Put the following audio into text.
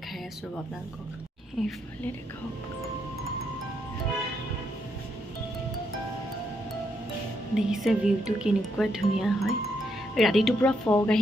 দেখাই আছোঁ আপোনালোকক। এইফালে দেখাওক, দেখিছে ভিউটো কেনেকুৱা ধুনীয়া হয়। ৰাতিটো পূৰা ফগ আহি।